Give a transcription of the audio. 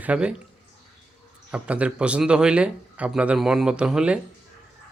দেখাবে। আপনাদের পছন্দ হইলে, আপনাদের মন মতন হলে।